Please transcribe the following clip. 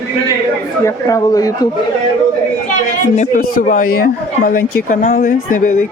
Як правило, YouTube не просуває маленькі канали з невеликими.